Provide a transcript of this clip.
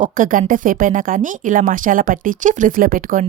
ఒక్క గంట సేపైనా కానీ ఇలా మసాలా పట్టించి ఫ్రిడ్జ్లో పెట్టుకోండి.